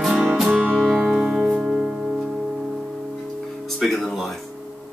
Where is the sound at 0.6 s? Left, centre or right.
Centre.